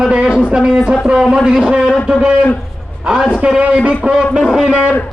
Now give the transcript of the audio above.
বাংলাদেশ ইসলামী ছাত্র মজলিসের উদ্যোগে আজকের এই বিক্ষোভ মিছিলের।